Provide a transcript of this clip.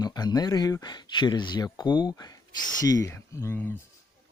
Енергію, через яку всі.